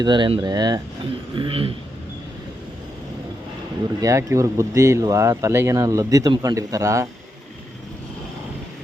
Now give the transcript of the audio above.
ಇದ್ದಾರೆ ಅಂದರೆ ಇವ್ರಿಗೆ ಯಾಕೆ, ಇವ್ರಿಗೆ ಬುದ್ಧಿ ಇಲ್ವಾ? ತಲೆಗೇನೋ ಲದ್ದಿ ತುಂಬ್ಕೊಂಡಿರ್ತಾರ?